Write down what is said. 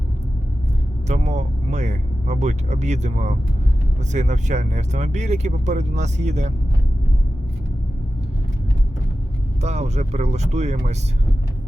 Тому ми, мабуть, об'їдемо оцей навчальний автомобіль, який попереду нас їде. Та вже перелаштуємось.